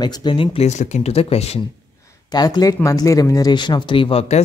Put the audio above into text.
Explaining, please look into the question. Calculate monthly remuneration of 3 workers.